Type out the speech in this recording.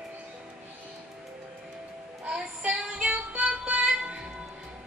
Asalnyo papan.